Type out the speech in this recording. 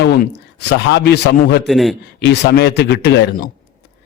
സഹാബി സമൂഹത്തിന് ഈ സമയത്ത് കിട്ടുകയായിരുന്നു.